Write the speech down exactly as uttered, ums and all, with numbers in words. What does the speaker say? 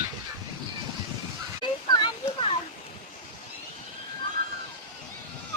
पाणी.